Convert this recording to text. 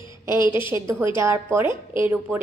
এটা সেদ্ধ হয়ে যাওয়ার পরে এর উপরে।